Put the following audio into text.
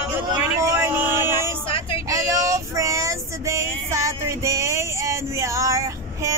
Good morning. Happy Saturday. Hello, friends. Today is Saturday and we are